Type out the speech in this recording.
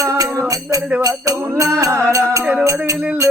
నేను అందరిని వార్త ఉన్నా, నేను అడవి.